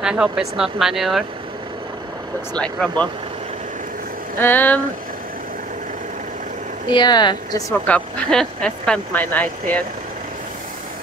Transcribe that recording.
I hope it's not manure. Looks like rubble. Yeah, just woke up. I spent my night here.